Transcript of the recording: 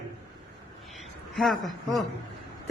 हा का? हो.